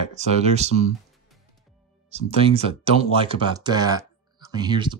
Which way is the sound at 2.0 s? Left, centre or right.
Centre.